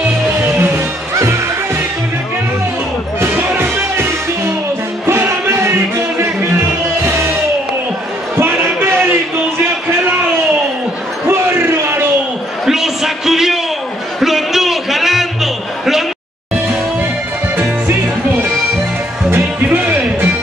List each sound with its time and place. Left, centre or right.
0.4 s music: right
3.2 s music: right
8.4 s basketball bounce: right
11.2 s a sound: right
12.6 s a sound: centre
19.8 s music: right